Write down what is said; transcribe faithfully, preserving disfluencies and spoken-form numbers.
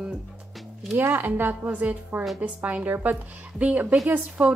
Yeah, and that was it for this binder. But the biggest photo